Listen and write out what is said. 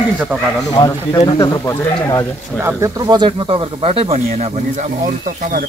दिन्छ तपाईँहरूलाई लु भन्नुहोस् त, त्यत्रो बजेट। अब त्यत्रो बजेटमा तपाईँहरूको बाटै बनिएन भने चाहिँ अब अरू त तपाईँहरूले।